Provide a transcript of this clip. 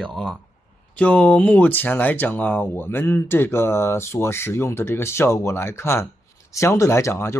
啊。就目前来讲啊，我们这个所使用的这个效果来看，相对来讲啊，就。